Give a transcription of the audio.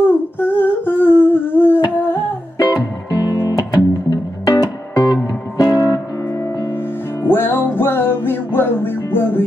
Well, worry, worry, worry.